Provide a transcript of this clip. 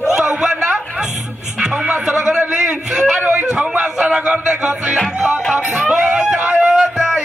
तौबा ना छौमा से रगड़ली, अरे ओई छौमा से रगड़ दे घसिया खत्म हो जायो।